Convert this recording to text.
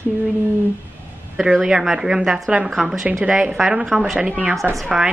Cutie. Literally our mudroom. That's what I'm accomplishing today. If I don't accomplish anything else, that's fine.